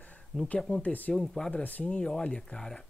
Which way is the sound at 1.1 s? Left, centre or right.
Centre.